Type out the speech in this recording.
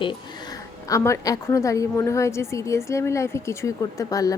আমার এখনও দাঁড়িয়ে মনে হয় যে সিরিয়াসলি আমি লাইফে কিছুই করতে পারলাম।